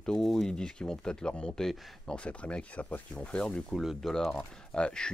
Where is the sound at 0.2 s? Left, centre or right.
Centre; by 3.6 s left.